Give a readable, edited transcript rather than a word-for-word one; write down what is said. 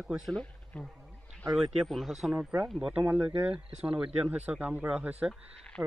কৈছিলোঁ। আৰু এতিয়া 15 চনৰ পৰা বৰ্তমানলৈকে কিছুমান উদ্যান শস্যৰ কাম কৰা হৈছে। আৰু।